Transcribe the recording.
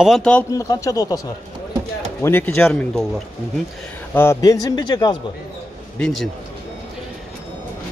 Аванте алтынды канча деп атасыңар? 12,5 миң доллар. Бензинби же газбы? Бензин.